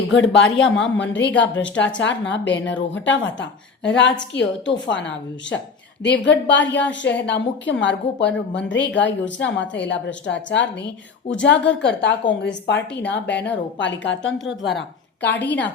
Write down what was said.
દેવગઢ બારિયામાં મનરેગા ભ્રષ્ટાચારના બેનરો હટાવાતા રાજકીય તોફાન આવ્યું છે. દેવગઢ બારિયા શહેરના મુખ્ય માર્ગો પર મનરેગા યોજનામાં થયેલા ભ્રષ્ટાચારને ઉજાગર કરતા કોંગ્રેસ પાર્ટીના બેનરો પાલિકા તંત્ર દ્વારા કાઢી.